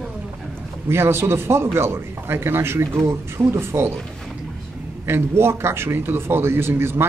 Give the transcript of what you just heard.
We have also the photo gallery. I can actually go through the photo and walk actually into the photo using this.